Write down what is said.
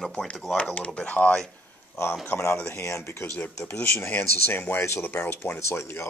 To point the Glock a little bit high coming out of the hand because the position of the hand's the same way, so the barrel's pointed slightly up.